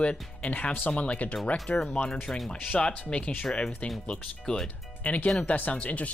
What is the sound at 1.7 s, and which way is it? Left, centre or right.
Speech, left.